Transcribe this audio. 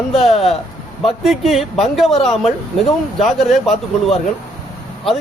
அந்த பக்திக்கு பங்கம் வராமல் மிகவும் ஜாக்கிரதையாக பார்த்துக் கொள்வார்கள். அது.